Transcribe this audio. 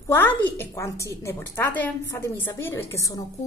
Quali e quanti ne portate? Fatemi sapere perché sono